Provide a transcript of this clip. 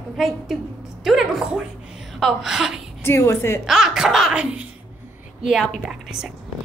Hey, dude, I'm recording. Oh, hi. Deal with it. Ah, come on. Yeah, I'll be back in a second.